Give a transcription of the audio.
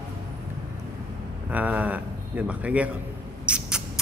À, nhìn mặt thấy ghét không?